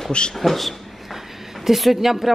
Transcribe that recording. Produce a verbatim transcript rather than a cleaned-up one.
Кушай, хорошо. Ты сегодня прям.